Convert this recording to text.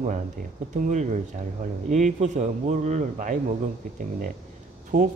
안 돼요. 끄트머리를 잘 활용해요. 이 붓은 물을 많이 머금기 때문에 푹.